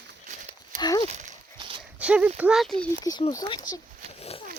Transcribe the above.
Ага. Ще він платить якийсь музончик.